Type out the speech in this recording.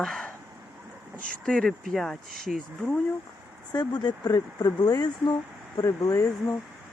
4, 5, 6 бруньок. Це буде приблизно.